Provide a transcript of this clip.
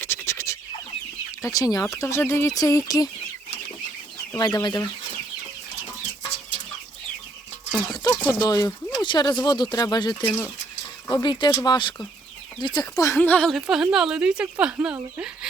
Каченятка вже, дивіться, які. Давай, давай, давай. О, хто кудою? Ну, через воду треба жити. Ну, обійти ж важко. Дивіться, як погнали, погнали, дивіться, як погнали.